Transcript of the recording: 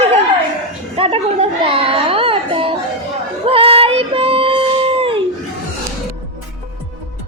Tata করে দাও, tata, bye bye.